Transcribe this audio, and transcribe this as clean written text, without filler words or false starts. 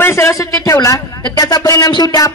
परिसर अस्वच्छ ठेवला तर त्याचा परिणाम शेवटी.